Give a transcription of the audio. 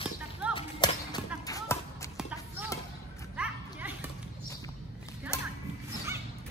Đập luôn, đập luôn, đập luôn. Đó, chết. Chết rồi.